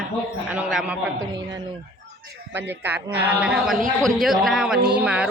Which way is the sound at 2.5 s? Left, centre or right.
Centre.